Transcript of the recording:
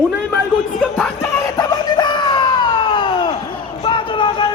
오늘 말고 지금 당장 하겠다고 합니다. 빠져나갈.